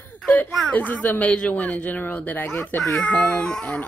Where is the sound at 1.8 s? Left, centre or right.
Left.